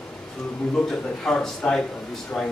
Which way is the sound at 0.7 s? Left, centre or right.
Centre.